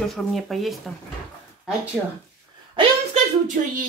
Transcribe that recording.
Что мне поесть там? А что? А я вам скажу, что есть.